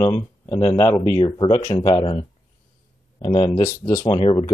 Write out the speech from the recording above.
And then that'll be your production pattern. And then this one here would go.